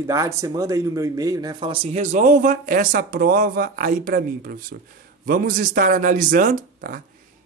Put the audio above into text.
Você manda aí no meu e-mail, né? Fala assim: resolva essa prova aí para mim, professor. Vamos estar analisando, tá?